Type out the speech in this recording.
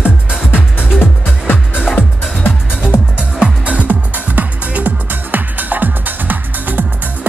(no speech)